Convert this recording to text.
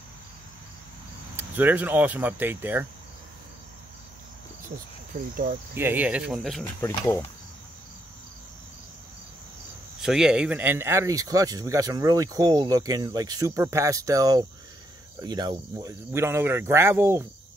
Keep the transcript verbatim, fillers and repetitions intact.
So there's an awesome update there. This one's pretty dark. Yeah, yeah, this one, this one's pretty cool. So yeah, even, and out of these clutches, we got some really cool looking, like super pastel, you know, we don't know whether gravel,